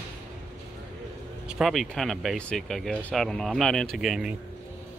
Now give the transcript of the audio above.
It's probably kind of basic, I guess. I don't know. I'm not into gaming.